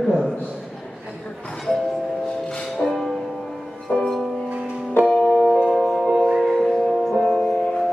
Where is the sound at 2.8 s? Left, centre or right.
Centre.